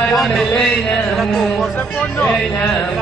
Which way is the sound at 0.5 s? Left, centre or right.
Centre.